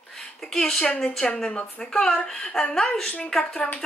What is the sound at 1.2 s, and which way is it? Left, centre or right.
Speech, left.